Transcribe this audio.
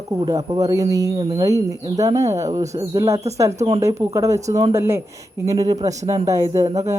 കൂടുക. അപ്പോൾ പറയും, നിങ്ങൾ എന്താണ് ഇതില്ലാത്ത സ്ഥലത്ത് കൊണ്ടുപോയി പൂക്കട വെച്ചതുകൊണ്ടല്ലേ ഇങ്ങനൊരു പ്രശ്നം ഉണ്ടായത് എന്നൊക്കെ.